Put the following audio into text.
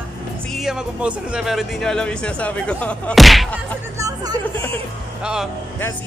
Si Iya magpo-post na siya pero hindi niyo alam yung sinasabi ko. Nasunod lang ako sa kanya. Oo. Yan, si